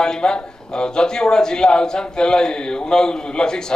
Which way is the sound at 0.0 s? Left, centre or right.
Centre.